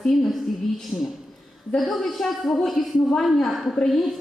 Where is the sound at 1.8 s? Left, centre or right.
Centre.